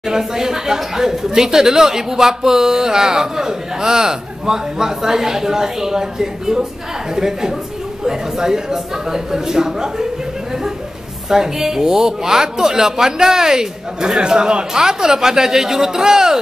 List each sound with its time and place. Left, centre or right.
0.1 s speech: centre
11.2 s speech: centre